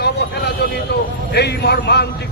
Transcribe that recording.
অবহেলাজনিত এই মর্মান্তিক।